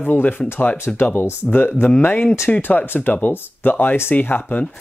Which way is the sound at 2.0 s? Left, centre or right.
Left.